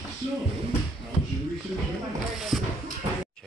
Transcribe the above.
So, how's your research going?